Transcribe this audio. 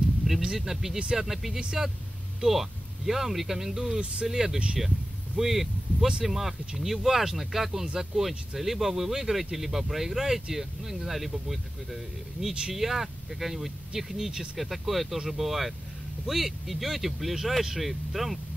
Приблизительно 50 на 50, то я вам рекомендую следующее. Вы после махача, неважно, как он закончится, либо вы выиграете, либо проиграете, ну, не знаю, либо будет какая-то ничья, какая-нибудь техническая, такое тоже бывает. Вы идете в ближайший